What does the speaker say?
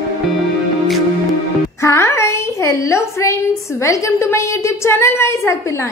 Hi hello friends, welcome to my YouTube channel Vizag పిల్ల.